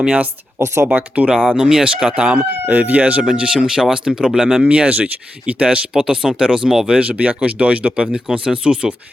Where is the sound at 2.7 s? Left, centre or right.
Right.